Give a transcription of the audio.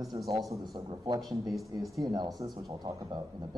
There's also this like reflection-based AST analysis, which I'll talk about in a bit.